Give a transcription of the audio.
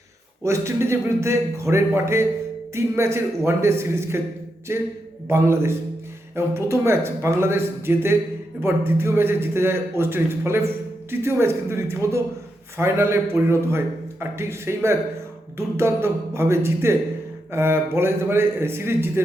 West ইন্ডিজের বিরুদ্ধে ঘরের মাঠে 3 ম্যাচের one day series খেলছে বাংলাদেশ এবং প্রথম ম্যাচ বাংলাদেশ জেতে, এরপর দ্বিতীয় ম্যাচে জিতে যায় ওয়েস্ট ইন্ডিজ। ফলে তৃতীয় ম্যাচ কিন্তু রীতিমতো ফাইনালে পরিণত হয়। আর ঠিক সেই ম্যাচ দুর্দান্তভাবে জিতে বলা যেতে পারে সিরিজ জিতে।